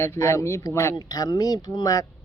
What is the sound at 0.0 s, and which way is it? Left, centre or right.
Speech, left.